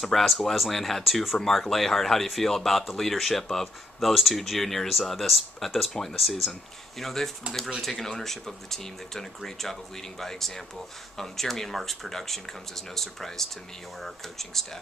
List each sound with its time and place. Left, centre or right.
0.0 s speech: centre
7.5 s speech: right
7.8 s speech: centre